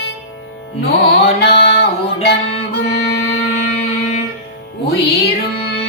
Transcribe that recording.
நோனா உடம்பும் உயிரும்.